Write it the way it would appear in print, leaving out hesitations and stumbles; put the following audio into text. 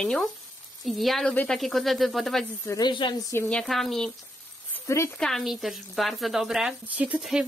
Ja lubię takie kotlety podawać z ryżem, z ziemniakami, z frytkami, też bardzo dobre. Dzisiaj tutaj